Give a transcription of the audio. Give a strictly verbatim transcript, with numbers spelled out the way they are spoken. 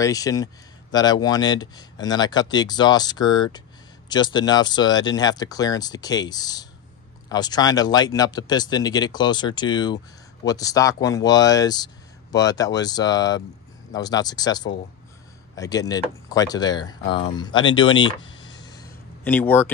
That I wanted, and then I cut the exhaust skirt just enough so that I didn't have to clearance the case. I was trying to lighten up the piston to get it closer to what the stock one was, but that was uh, I was not successful at getting it quite to there. Um, I didn't do any any work.